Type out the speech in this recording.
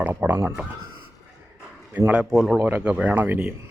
പടം കണ്ടോ? നിങ്ങളെപ്പോലുള്ളവരൊക്കെ വേണം ഇനിയും.